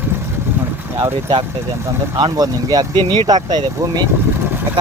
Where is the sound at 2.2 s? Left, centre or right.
Right.